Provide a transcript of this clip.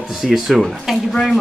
To see you soon. Thank you very much.